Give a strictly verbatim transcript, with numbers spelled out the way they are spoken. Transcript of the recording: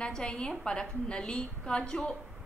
चाहिए। परख नली का जो।